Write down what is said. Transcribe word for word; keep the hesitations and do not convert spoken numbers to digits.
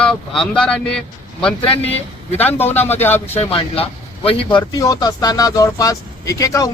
आमदारांनी, मंत्र्यांनी विधान भवनामध्ये हा विषय मांडला व ही भरती होत असताना जवळपास एकेका.